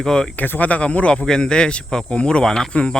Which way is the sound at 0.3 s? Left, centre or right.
Left.